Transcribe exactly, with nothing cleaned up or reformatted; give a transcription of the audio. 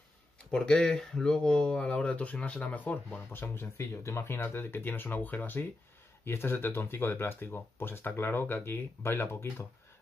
¿Por qué luego a la hora de torsionar será mejor? Bueno, pues es muy sencillo. Tú imagínate que tienes un agujero así y este es el tetoncito de plástico. Pues está claro que aquí baila poquito.